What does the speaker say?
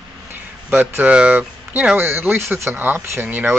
But, you know, at least it's an option. You know,